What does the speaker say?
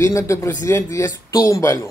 Viene otro presidente y es túmbalo.